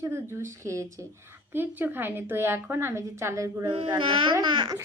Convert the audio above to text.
শুধু জুস খেয়েছে, কিচ্ছু খায়নি। তো এখন আমি যে চালের গুঁড়ো রান্না করে।